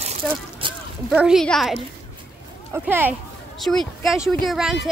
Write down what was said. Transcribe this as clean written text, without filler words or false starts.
So, Birdie died. Okay, should we do a round two?